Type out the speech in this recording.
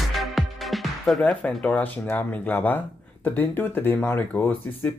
Federal Fan တော်ရရှင်များမင်္ဂလာပါ။သတင်းတုသတင်းမှားတွေကိုစစ်စစ်။